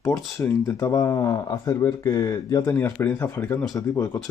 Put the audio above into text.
Porsche intentaba hacer ver que ya tenía experiencia fabricando este tipo de coches.